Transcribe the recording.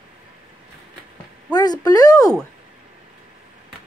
Where's blue?